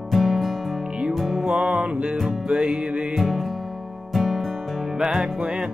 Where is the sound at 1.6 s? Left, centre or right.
Right.